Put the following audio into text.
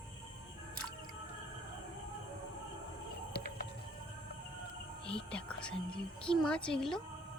এই দেখো সঞ্জীব, কি মাছ এগুলো?